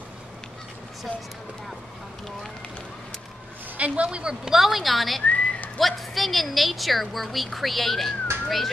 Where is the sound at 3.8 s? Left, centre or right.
Right.